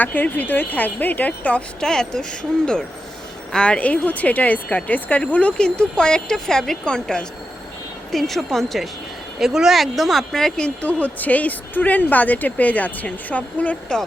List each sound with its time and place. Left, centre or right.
0.0 s speech: left
1.8 s speech: centre
3.5 s speech: centre
10.8 s speech: left